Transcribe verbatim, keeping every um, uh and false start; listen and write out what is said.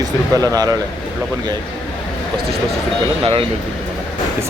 तीस रुपयाला नारळ आहे, कुठला पण घ्या एक. पस्तीस पस्तीस रुपयाला नारळ मिळतील तुम्हाला. ते.